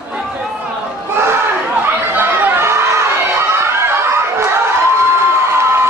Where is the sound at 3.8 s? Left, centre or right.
Right.